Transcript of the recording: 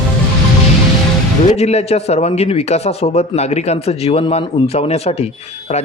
धुळे जिल्ह्याच्या सर्वांगीण विकासासोबत नागरिकांचं जीवनमान उंचावण्यासाठी.